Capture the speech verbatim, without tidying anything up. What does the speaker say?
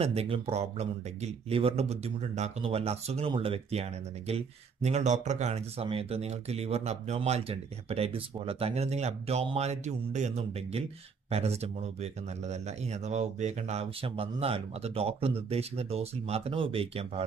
എന്തെങ്കിലും പ്രോബ്ലം ഉണ്ടെങ്കിൽ, ലിവറിന് ബുദ്ധിമുട്ടുണ്ടാക്കുന്ന വല്ല അസുഖങ്ങളുമുള്ള വ്യക്തിയാണെന്നുണ്ടെങ്കിൽ, നിങ്ങൾ ഡോക്ടറെ കാണിച്ച സമയത്ത് നിങ്ങൾക്ക് ലിവറിന് അബ്നോർമാലിറ്റി ഉണ്ട്, ഹെപ്പറ്റൈറ്റിസ് പോലത്തെ അങ്ങനെ എന്തെങ്കിലും അബ്നോർമാലിറ്റി ഉണ്ട് എന്നുണ്ടെങ്കിൽ പാരസെറ്റമോൾ ഉപയോഗിക്കാൻ നല്ലതല്ല. ഇനി അഥവാ ഉപയോഗിക്കേണ്ട ആവശ്യം വന്നാലും അത് ഡോക്ടർ നിർദ്ദേശിക്കുന്ന ഡോസിൽ മാത്രമേ ഉപയോഗിക്കാൻ പാടുള്ളൂ.